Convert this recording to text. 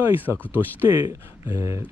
対策として、